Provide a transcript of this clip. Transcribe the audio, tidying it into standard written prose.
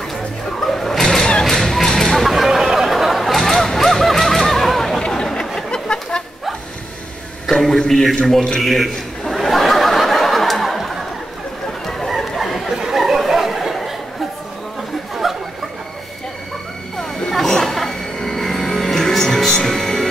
Come with me if you want to live. Whoa. There is no snow.